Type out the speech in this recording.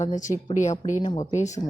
நடந்துச்சு இப்படி அப்படின்னு நம்ம பேசும்போது.